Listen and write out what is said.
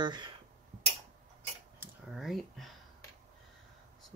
Alright.